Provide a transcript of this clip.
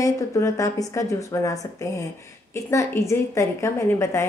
तो तुरंत आप इसका जूस बना सकते हैं। इतना इजी तरीका मैंने बताया।